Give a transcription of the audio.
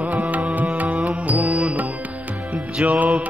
মন। জপ।